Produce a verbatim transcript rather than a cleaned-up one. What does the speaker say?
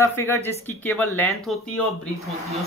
Figure जिसकी केवल length होती है और ब्रीथ होती है।